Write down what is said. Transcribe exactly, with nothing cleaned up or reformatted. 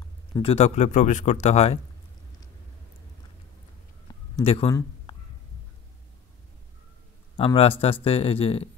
জুতা খুলে প্রবেশ করতে হয়। দেখুন, আমরা আস্তে আস্তে এই যে।